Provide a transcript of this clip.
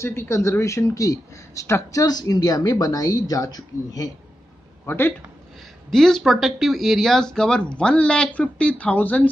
Conservation की structures India में बनाई जा चुकी हैं। Got it? These protective areas cover 1,50,000।